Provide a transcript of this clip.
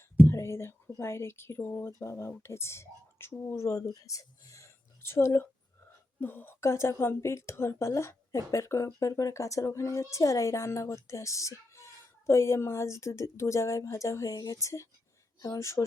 আর এই দেখো বাইরে কি রোদ বাবা উঠেছে, প্রচুর রোদ উঠেছে। চলো কাঁচা কমপ্লিট, ধোয়ার পালা। একবার করে একবার করে কাঁচার ওখানে যাচ্ছি আর এই রান্না করতে আসছি। তো এই যে মাছ দু জায়গায় ভাজা হয়ে গেছে, এখন।